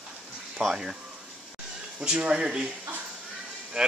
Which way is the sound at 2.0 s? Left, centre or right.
Centre.